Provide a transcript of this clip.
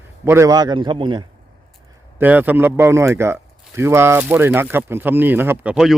บ่ได้ว่ากันครับพวกเนี่ย แต่สำหรับเบ้าน้อยก็ถือว่าบ่ได้หนักครับกันซ้ำนี้นะครับก็พออยู่